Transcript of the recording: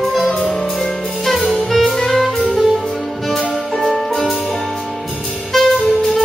(no speech)